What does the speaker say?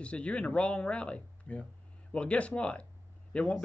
She said, "You're in the wrong rally." Yeah. Well, guess what? There won't